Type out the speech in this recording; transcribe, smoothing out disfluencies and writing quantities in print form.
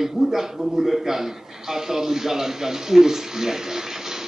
Mudah memulakan atau menjalankan urus niaga.